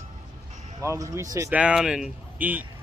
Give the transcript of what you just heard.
As long as we sit down and eat.